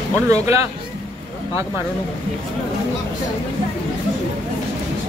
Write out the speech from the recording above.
اوہنوں روک لا، ہاک مار اوہنوں۔